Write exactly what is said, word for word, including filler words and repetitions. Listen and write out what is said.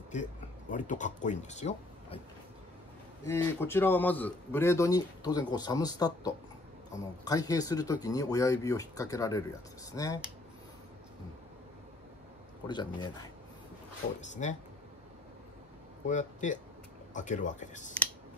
で、割とかっこいいんですよ。はい。えー、こちらはまずブレードに当然こうサムスタット、あの開閉するときに親指を引っ掛けられるやつですね。うん、これじゃ見えない。そうですね。こうやって開けるわけです。